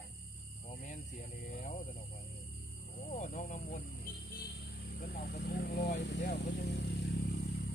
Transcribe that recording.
บ่แม่นเสียแล้ว สนอกว่า โอ้ น้องน้ำมนต์นี่ เพิ่นเอากระทงลอยไปแล้ว เพิ่นยัง